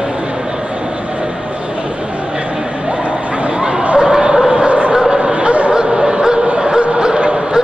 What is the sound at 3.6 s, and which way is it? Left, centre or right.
Dog, centre.